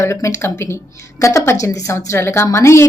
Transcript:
Development company గత 18 సంవత్సరాలుగా మన.